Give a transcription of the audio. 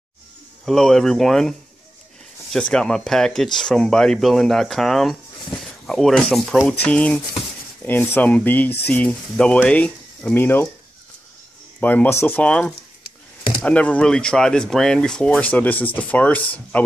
Hello everyone. Just got my package from bodybuilding.com. I ordered some protein and some BCAA amino by MusclePharm. I never really tried this brand before, so this is the first.